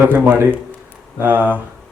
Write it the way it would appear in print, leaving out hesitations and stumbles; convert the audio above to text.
ಮಾಡಿ.